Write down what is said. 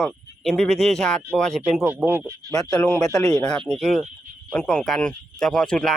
MPPT ชาร์จบ่ว่าสิเป็นพวกบงแบตเตอรี่นะครับนี่คือมันป้องกันเฉพาะชุดล่าง